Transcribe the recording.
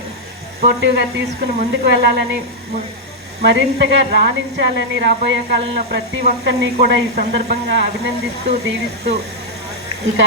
స్పోర్టివ్గా తీసుకుని ముందుకు వెళ్ళాలని, మరింతగా రాణించాలని రాబోయే కాలంలో ప్రతి ఒక్కరిని కూడా ఈ సందర్భంగా అభినందిస్తూ, దీవిస్తూ.